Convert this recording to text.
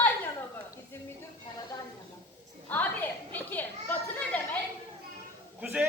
Yana mı? Bizim müdür paradan yana. Abi peki batı ne demek? Kuzey.